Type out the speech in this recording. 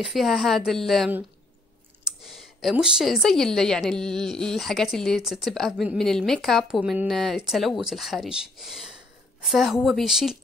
فيها هذا مش زي يعني الحاجات اللي تبقى من الميك اب ومن التلوث الخارجي، فهو بيشيل.